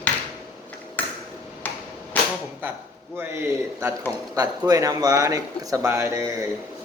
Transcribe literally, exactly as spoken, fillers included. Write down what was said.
พอผมตัดกล้วยตัดของตัดกล้วยน้ำว้าเนี่ยสบายเลย